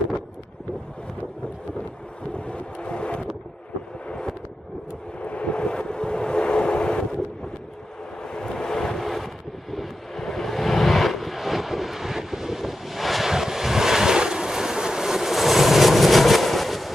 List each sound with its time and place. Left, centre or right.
2.3 s vehicle: left
5.2 s vehicle: left; by 16.9 s centre